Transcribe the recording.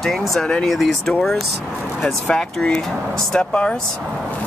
Dings on any of these doors. Has factory step bars.